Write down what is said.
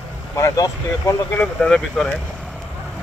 মানে 10 থেকে 15 কিলোমিটারের ভিতরে।